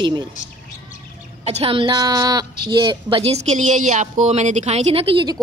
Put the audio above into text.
Female. अच्छा, हम ना ये बजीज़ के लिए ये आपको मैंने दिखाई थी ना कि ये जो।